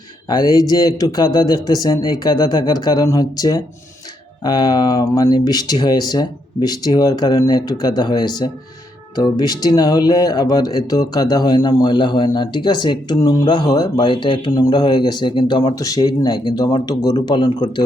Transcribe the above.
আর এই যে একটু কাদা দেখতেছেন, এই কাদা থাকার কারণ হচ্ছে মানে বৃষ্টি হয়েছে, বৃষ্টি হওয়ার কারণে একটু কাদা হয়েছে। তো বৃষ্টি না হলে আবার এত কাদা হয় না, ময়লা হয় না, ঠিক আছে। একটু নোংরা হয়, বাড়িটা একটু নোংরা হয়ে গেছে, কিন্তু আমার তো শেড নাই, কিন্তু আমার তো গরু পালন করতে।